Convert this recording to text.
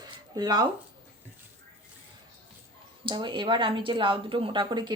লাউ। দেখো, এবার আমি যে লাউ দুটো মোটা করে কেটে